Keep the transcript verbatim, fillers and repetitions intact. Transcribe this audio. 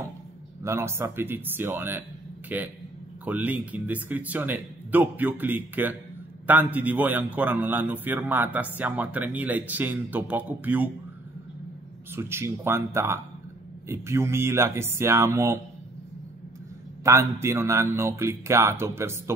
La nostra petizione che col link in descrizione, doppio clic, tanti di voi ancora non l'hanno firmata, siamo a tremilacento poco più su cinquanta e più mila che siamo, tanti non hanno cliccato per sto.